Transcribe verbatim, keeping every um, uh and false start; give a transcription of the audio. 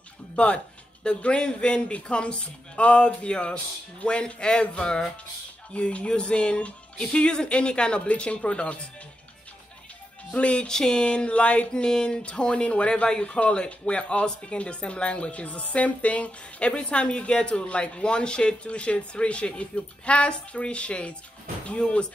But the green vein becomes obvious whenever you're using, if you're using any kind of bleaching product, bleaching, lightening, toning, whatever you call it, we're all speaking the same language. It's the same thing. Every time you get to like one shade, two shades, three shades, if you pass three shades, you will